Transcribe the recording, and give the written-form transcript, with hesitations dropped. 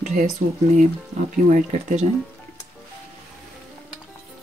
जो है सूप में आप यूँ ऐड करते जाएँ।